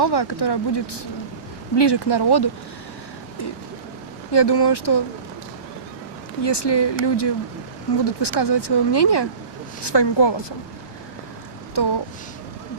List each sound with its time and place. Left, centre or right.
0.0 s speech: left
4.3 s speech: left
6.4 s speech: left
11.7 s a sound: left